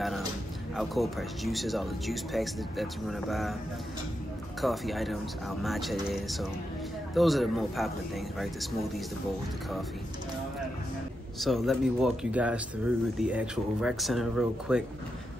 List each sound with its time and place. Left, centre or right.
0.7 s speech: centre
4.6 s speech: centre
11.3 s speech: centre